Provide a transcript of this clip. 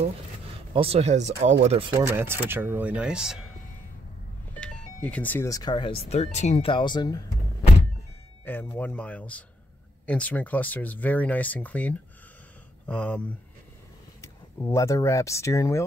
Also has all-weather floor mats, which are really nice. You can see this car has 13,001 miles. Instrument cluster is very nice and clean. Leather wrapped steering wheel.